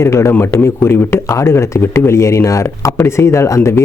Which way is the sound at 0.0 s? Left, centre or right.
Left.